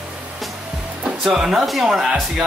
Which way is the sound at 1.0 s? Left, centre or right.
Centre.